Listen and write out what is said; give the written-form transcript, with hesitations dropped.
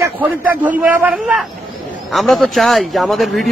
খরিদ্দার ধরি বেড়া পারেন না। আমরা তো চাই যে আমাদের ভিডিও।